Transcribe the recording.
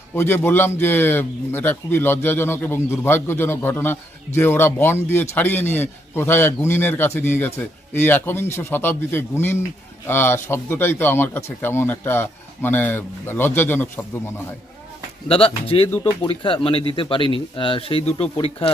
ওই যে বললাম যে এটা খুবই লজ্জাজনক এবং দুর্ভাগ্যজনক ঘটনা যে ওরা বন্ড দিয়ে ছাড়িয়ে নিয়ে কোথায় এক গুণিনের কাছে নিয়ে গেছে। এই একবিংশ শতাব্দীতে গুণিন শব্দটাই তো আমার কাছে কেমন একটা মানে লজ্জাজনক শব্দ মনে হয়। দাদা, যে দুটো পরীক্ষা মানে দিতে পারিনি, সেই দুটো পরীক্ষা।